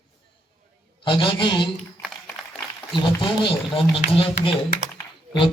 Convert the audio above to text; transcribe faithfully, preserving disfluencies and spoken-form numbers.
ಹಾಗಾಗಿ ಇವತ್ತೇನು ನಾನು ಮಂಜುನಾಥ್ಗೆ. ಇವತ್ತು.